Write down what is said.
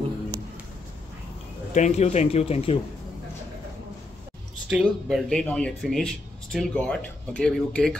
Thank you, thank you, thank you. Still birthday not yet finished. Still got, okay, we will cake.